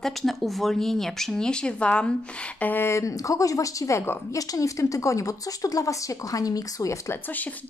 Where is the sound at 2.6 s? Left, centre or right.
Left.